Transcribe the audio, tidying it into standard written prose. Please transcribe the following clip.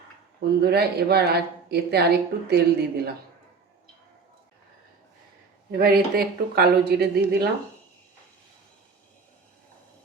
বন্ধুরা, এবার এতে আরেকটু তেল দিয়ে দিলাম। এবার এতে একটু কালো জিরে দিয়ে দিলাম।